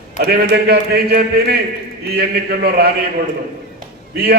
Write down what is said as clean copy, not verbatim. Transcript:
అదేవిధంగా బీజేపీని ఈ ఎన్నికల్లో రానియకూడదు.